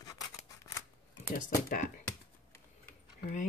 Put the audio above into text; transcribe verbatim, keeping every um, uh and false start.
Just like that. All right.